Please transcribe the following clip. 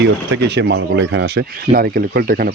থেকে সে মালগুলো এখানে আসে। নারিকেলের খোলটা এখানে।